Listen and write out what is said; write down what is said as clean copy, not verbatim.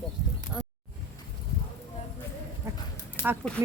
ಹಾಕ್ಬಿಟ್ಟು.